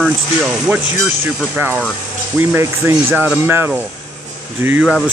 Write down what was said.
Steel. What's your superpower? We make things out of metal. Do you have a